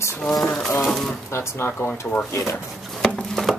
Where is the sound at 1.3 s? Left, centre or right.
Left.